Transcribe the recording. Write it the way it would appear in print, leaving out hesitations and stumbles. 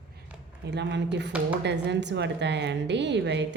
ఇలా మనకి 4 డజన్స్ పడతాయండి ఇవైతే.